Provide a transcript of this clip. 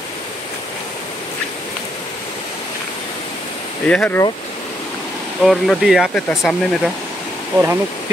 यह है रोड और नदी यहाँ पे था, सामने में था, और हम लोग।